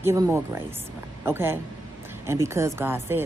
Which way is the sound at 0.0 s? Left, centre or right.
Centre.